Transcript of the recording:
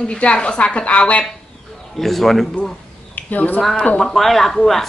Didhahar kok saged awet? Yes, one. Ya, Ya sego. Pokoke aku.